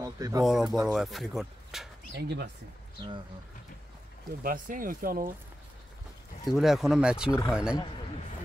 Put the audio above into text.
বড় বড় apricot. Yangi basseyn. Basseyn yoki anavi. এগুলো এখনো ম্যাচিউর হয় নাই।